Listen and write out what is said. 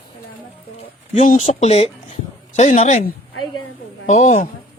Salamat po. Yung sukli, sa'yo na rin. Ay, ganun po ba? Oo.